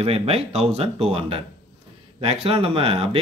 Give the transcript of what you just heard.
Divide by 1200. இது ஆக்சுவலாக நம்ம அப்படியே.